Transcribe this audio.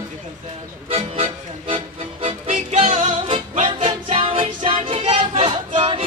Because when sunshine we shine together.